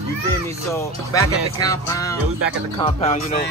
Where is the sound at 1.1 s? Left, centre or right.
Centre.